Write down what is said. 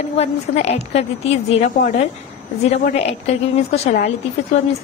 के बाद मैं इसके अंदर ऐड कर देती हूँ ज़ीरा पाउडर। ज़ीरा पाउडर ऐड करके भी मैं इसको चला लेती हूँ। फिर उसके बाद मैं इसके